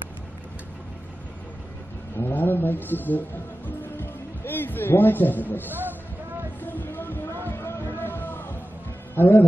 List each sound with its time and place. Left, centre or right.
2.1 s music: left
5.7 s speech: right
6.6 s music: left
9.1 s speech: left